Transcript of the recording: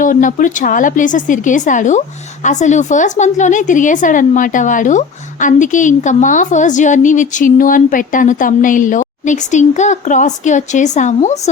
ఉన్నప్పుడు చాలా ప్లేసెస్ తిరిగేశాడు. అసలు ఫస్ట్ మంత్లోనే తిరిగేశాడు అనమాట వాడు. అందుకే ఇంకా మా first journey with Chinnu అని పెట్టాను థంబ్నెయిల్లో. నెక్స్ట్ ఇంకా క్రాస్కి వచ్చేసాము. సో